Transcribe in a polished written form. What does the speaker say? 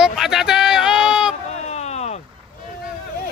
Hati-hati, op.